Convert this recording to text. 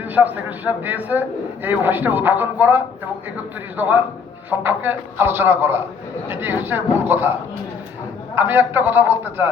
সাহেব, সেক্রেটারি সাহেব দিয়েছে এই অফিসটা উদ্বোধন করা এবং 31 দফার সম্পর্কে আলোচনা করা, এটি হচ্ছে মূল কথা। আমি একটা কথা বলতে চাই।